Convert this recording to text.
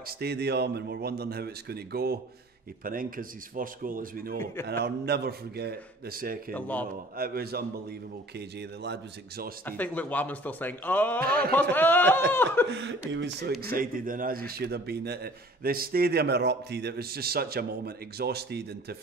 Stadium, and we're wondering how it's going to go. He Panenka's his first goal, as we know, and I'll never forget the second. You know, it was unbelievable, KJ. The lad was exhausted. I think Luke Wildman's still saying, oh, possible, oh! He was so excited, and as he should have been. The stadium erupted. It was just such a moment, exhausted, and to